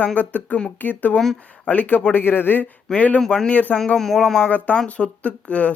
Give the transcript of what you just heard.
சங்கத்துக்கு முக்கியத்துவம் அளிக்கப்படுகிறது. மேலும் வன்னியர் சங்கம் மூலமாகத்தான் சொத்து.